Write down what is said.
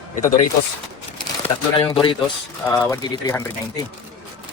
Ito Doritos. Tatlo na yung Doritos, 1 KD 390.